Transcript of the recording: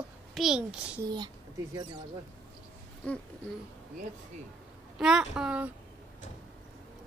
Pinky. A ti si odnijela gore? Mm-mm. Jesi. Uh-uh.